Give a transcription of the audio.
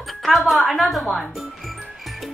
How about another one?